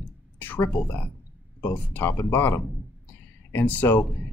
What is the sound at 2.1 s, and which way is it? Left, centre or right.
Speech, left.